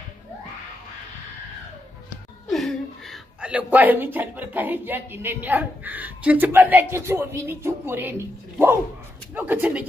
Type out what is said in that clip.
Allah kwaye miki albarka ya yaƙi nan ya. Kin ci banza, kin ci wofi, ni kin kore ni. Wow, lokacin da.